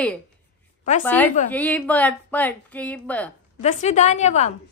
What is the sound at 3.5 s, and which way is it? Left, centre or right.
Speech, centre.